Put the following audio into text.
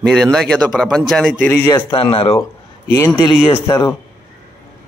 మీరు ఇందాకేదో ప్రపంచానికి తెలియజేస్తా అన్నారు, ఏం తెలియజేస్తారు?